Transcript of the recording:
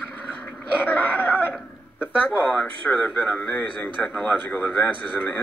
The fact. Well, I'm sure there have been amazing technological advances in the